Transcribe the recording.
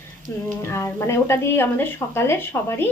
আর মানে ওটা দিয়ে আমাদের সকালের সবারই।